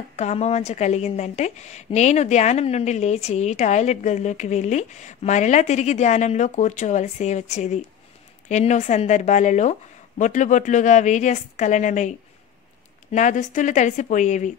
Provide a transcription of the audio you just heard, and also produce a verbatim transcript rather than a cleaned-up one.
కామవాంఛ కలిగిందంటే నేను ధ్యానం నుండి లేచి టాయిలెట్ గదిలోకి వెళ్ళి మరలా తిరిగి ధ్యానంలో కూర్చోవలసి వచ్చేది. ఎన్నో సందర్భాలలో బొట్లు బొట్లుగా వీర్యస్ఖలనమై నా దుస్తులు తడిసిపోయేవి.